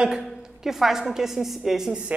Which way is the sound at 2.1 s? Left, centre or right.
Right.